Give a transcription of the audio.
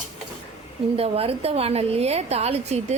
இந்த வறுத்த வாணல்லையே தாளிச்சிட்டு.